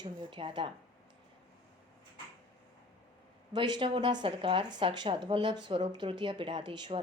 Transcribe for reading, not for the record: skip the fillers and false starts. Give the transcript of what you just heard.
ઝૂમી ઉઠ્યા હતા. વૈષ્ણવોના સરકાર સાક્ષાત વલ્લભ સ્વરૂપ તૃતીય પીઠાધીશ્વર.